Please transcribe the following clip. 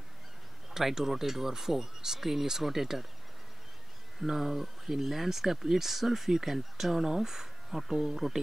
Try to rotate your phone. Screen is rotated. Now in landscape itself you can turn off auto rotation.